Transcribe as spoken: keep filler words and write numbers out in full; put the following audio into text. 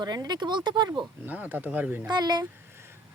করেন, এটা কি বলতে পারবো? না, তা তো পারবি না। তাহলে।